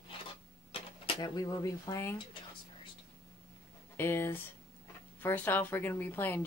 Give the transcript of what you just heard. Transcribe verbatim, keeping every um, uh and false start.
That we will be playing is, first off, we're gonna be playing.